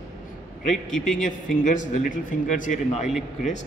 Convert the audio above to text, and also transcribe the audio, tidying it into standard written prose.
Right, keeping your fingers, the little fingers here in the iliac crest.